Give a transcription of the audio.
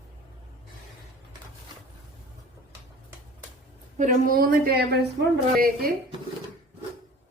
ഒരു 3 table spoon റവയ്ക്ക്.